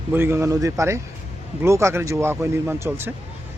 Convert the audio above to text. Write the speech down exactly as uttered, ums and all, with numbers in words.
বুড়িগঙ্গা নদীর পাড়ে ব্লক আকারে যে ওয়াকওয়ে নির্মাণ চলছে।